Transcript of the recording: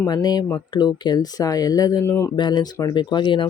ಮನೆ, ಮಕ್ಕಳು, ಕೆಲಸ ಎಲ್ಲದನ್ನು ಬ್ಯಾಲೆನ್ಸ್ ಮಾಡಬೇಕು. ಹಾಗೆ ನಾವು.